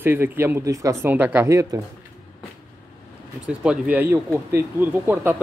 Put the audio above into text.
Vocês aqui a modificação da carreta. Como vocês podem ver aí, eu cortei tudo. Vou cortar